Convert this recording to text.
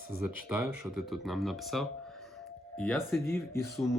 Зачитаю, що ти тут нам написав. Я сидів і сумував.